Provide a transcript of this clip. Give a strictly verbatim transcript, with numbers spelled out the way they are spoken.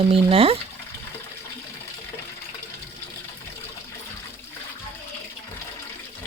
மீனை.